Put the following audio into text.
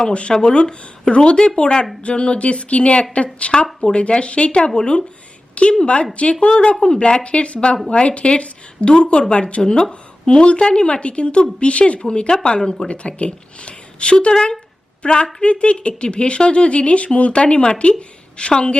সমস্যা বলুন, রোদে পোড়ার জন্য যে স্কিনে একটা ছাপ পড়ে যায় সেইটা বলুন, কিংবা যে কোনো রকম ব্ল্যাক হেডস বা হোয়াইট হেডস দূর করবার জন্য মুলতানি মাটি কিন্তু বিশেষ ভূমিকা পালন করে থাকে। সুতরাং প্রাকৃতিক একটি ভেষজ জিনিস মুলতানি মাটি সঙ্গে।